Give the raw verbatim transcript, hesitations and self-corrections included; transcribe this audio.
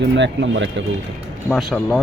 জন্য এক নম্বর একটা কবুতর। মাশাআল্লাহ।